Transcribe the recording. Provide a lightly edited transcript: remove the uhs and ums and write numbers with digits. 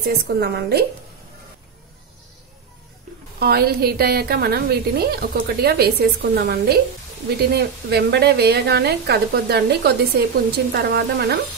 వేసేసుకుందామండి. Oil heat అయ్యాక మనం వీటిని ఒక్కొక్కటిగా వేసేసుకుందామండి. వీటిని వెంబడే వేయగానే కదిపొద్దండి, కొద్దిసేపు ఉంచిన తర్వాత మనం